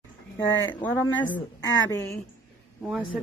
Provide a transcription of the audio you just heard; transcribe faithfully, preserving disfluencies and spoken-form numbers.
Okay, little Miss Abby wants to